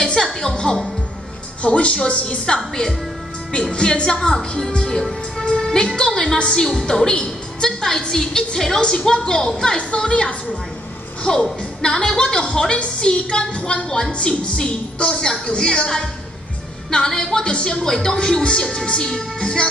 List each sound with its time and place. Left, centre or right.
0.0 s music: left
1.6 s a woman's voice: left
2.4 s a woman's voice: left
4.2 s a woman's voice: centre; by 11.4 s left
11.8 s a woman's voice: left
16.9 s speech: left
17.8 s speech: centre
18.1 s speech: left
19.4 s a woman's voice: left